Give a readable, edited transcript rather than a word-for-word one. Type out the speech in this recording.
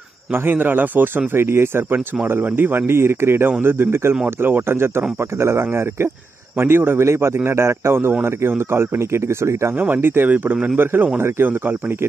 மஹேந்திராவில் 475 DI Sarpanch model வண்டி. வண்டி இருக்கிற இடம் வந்து திண்டுக்கல் மாவட்டத்தில் ஒட்டஞ்சத்திரம் பக்கத்தில் தாங்க இருக்குது. வண்டியோட விலை பார்த்தீங்கன்னா டேரெக்டாக வந்து ஓனருக்கே வந்து கால் பண்ணி கேட்டுக்க சொல்லிட்டாங்க. வண்டி தேவைப்படும் நண்பர்கள் ஓனருக்கே வந்து கால் பண்ணி கேட்டு.